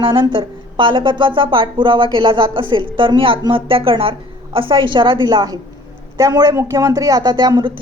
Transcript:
नंतर पालकत्वाचा पाठपुरावा केला जात असेल तर मी आत्महत्या करणार, असा इशारा दिला आहे. त्यामुळे मुख्यमंत्री आता त्या मृत.